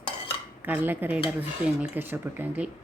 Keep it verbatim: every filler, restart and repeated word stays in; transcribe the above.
കടലക്കറിയുടെ recipe നിങ്ങൾക്ക് ഇഷ്ടപ്പെട്ടുവെങ്കിൽ.